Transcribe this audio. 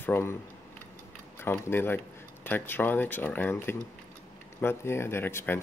From company like Tektronix or anything, but yeah, they're expensive.